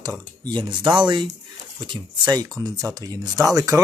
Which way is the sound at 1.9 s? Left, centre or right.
Right.